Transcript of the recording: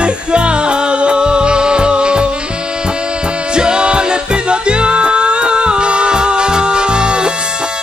Dejado. Yo le pido a Dios.